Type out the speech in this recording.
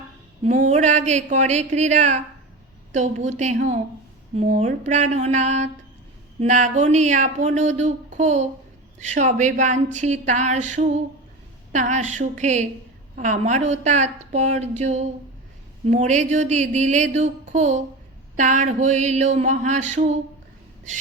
মোর আগে করে ক্রীড়া, তবু তেহ মোর প্রাণনাথ। নাগনি আপন দুঃখ, সবে বাঞ্ছি তাঁর সুখ, তাঁর সুখে আমারও তাৎপর্য। মোরে যদি দিলে দুঃখ, তাঁর হইল মহাসুখ।